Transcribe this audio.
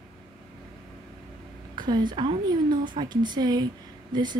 Because I don't even know if I can say this